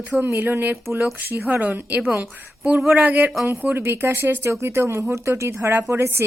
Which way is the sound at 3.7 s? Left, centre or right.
Right.